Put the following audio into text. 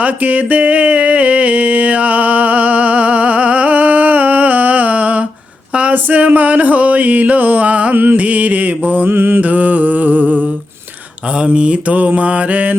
দে আসমান হইল আন্ধিরে বন্ধু, আমি তোমার।